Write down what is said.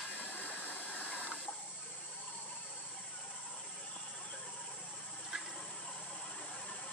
(no speech)